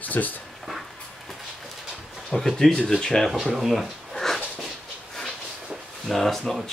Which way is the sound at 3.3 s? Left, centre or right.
Centre.